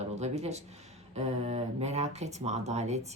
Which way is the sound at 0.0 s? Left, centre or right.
Centre.